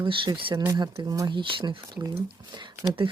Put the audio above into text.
Лишився негатив, магічний вплив на тих,